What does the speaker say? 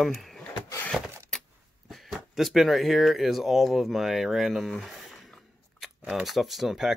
This bin right here is all of my random stuff still in package.